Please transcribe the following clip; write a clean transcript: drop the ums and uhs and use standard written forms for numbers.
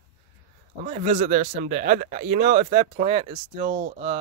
I might visit there someday. You know, if that plant is still